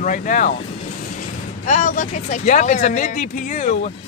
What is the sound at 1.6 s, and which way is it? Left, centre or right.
Speech, left.